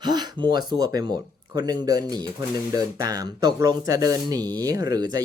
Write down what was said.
ฮะมัวซั่วไปหมด คนหนึงเดินหนี คนหนึงเดินตาม ตกลงจะเดินหนีหรือจะ